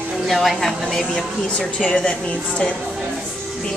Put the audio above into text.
I know I have maybe a piece or two that needs to be.